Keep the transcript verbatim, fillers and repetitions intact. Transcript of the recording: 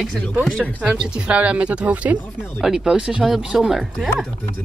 Ik zie die poster. Waarom zit die vrouw daar met dat hoofd in? Oh, die poster is wel heel bijzonder. Ja.